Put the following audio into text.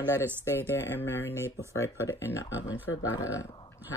Let it stay there and marinate before I put it in the oven for about a half.